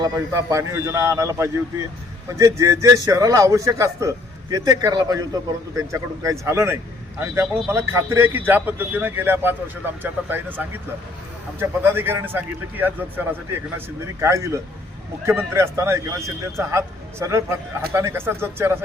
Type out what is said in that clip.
पाहिजे होता, पाणी योजना आणायला पाहिजे होती. म्हणजे जे जे शहराला आवश्यक असतं ते ते करायला पाहिजे होतं, परंतु त्यांच्याकडून काही झालं नाही. आणि त्यामुळे मला खात्री आहे की ज्या पद्धतीनं गेल्या 5 वर्षात आमच्या आता ताईनं सांगितलं, आमच्या पदाधिकाऱ्यांनी सांगितलं की या जत शहरासाठी एकनाथ शिंदेनी काय दिलं, मुख्यमंत्री असताना एकनाथ शिंदेचा हात सरळ हाताने कसा जत शहरासाठी.